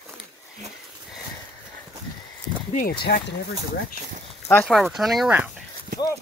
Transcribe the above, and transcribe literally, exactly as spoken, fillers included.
I'm being attacked in every direction. That's why we're turning around. Oh.